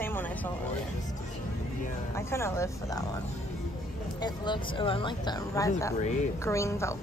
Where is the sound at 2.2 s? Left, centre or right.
Centre.